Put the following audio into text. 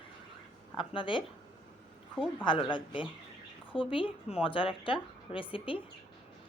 আপনাদের খুব ভালো লাগবে, খুবই মজার একটা রেসিপি।